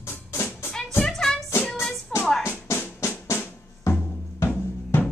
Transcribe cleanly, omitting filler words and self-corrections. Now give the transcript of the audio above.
And 2 times 2 is 4.